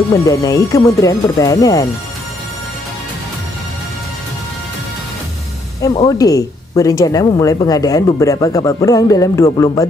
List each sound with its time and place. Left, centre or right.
0.1 s speech: centre
5.9 s speech: centre